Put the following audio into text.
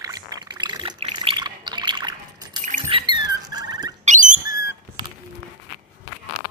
Ludicrous that women have a $10 million home in 24-hour democracy in America. We have